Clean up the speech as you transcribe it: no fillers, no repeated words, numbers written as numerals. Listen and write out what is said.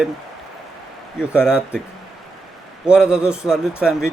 Yukarı attık. Bu arada dostlar, lütfen.